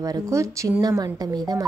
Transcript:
వరకు చిన్న మంట మీద.